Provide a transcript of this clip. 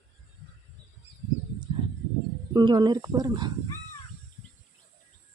இங்கே ஒன்று இருக்குது பாருங்கள்.